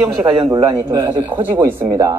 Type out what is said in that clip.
씨 관련 논란이 좀 사실 커지고 있습니다.